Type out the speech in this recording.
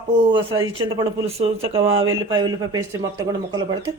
అసలు ఈ చింతపండు పులుసు చక్కగా వెల్లిపాయ పేస్ట్ మొత్తం కూడా ముక్కలు పడితే.